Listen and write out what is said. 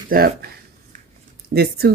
Up this 2